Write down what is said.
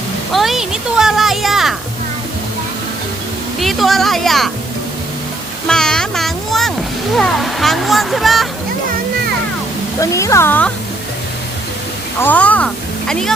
เฮ้ย นี่ตัวอะไรอ่ะ ดีตัวอะไรอ่ะ หมาง่วง หมาง่วงใช่ปะ ตัวนี้เหรอ อ๋อ อันนี้ก็